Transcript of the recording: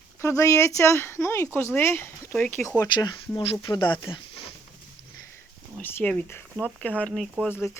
Продається. Ну і козли, хто який хоче, можу продати. Ось є від кнопки гарний козлик.